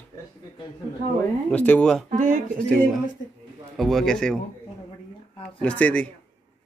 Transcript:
नमस्ते बुआ। नमस्ते बुआ। और बुआ कैसे हो? नमस्ते दी।